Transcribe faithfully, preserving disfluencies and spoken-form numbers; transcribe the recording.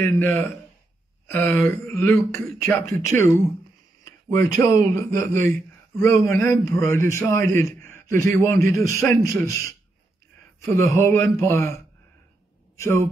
In uh, uh, Luke chapter two, we're told that the Roman emperor decided that he wanted a census for the whole empire. So